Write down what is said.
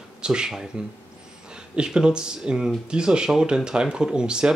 zu schreiben. Ich benutze in dieser Show den Timecode, um sehr